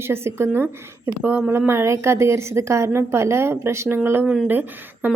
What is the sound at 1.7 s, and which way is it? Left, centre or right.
A woman's voice, right.